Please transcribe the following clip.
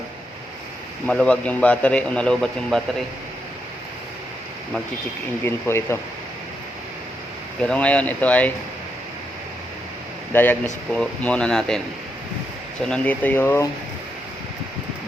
Maluwag yung battery o nalobat yung battery, magchi-check engine po ito. Pero ngayon ito ay diagnose po muna natin. So nandito yung